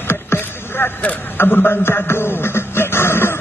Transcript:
Ampun Bang Jago.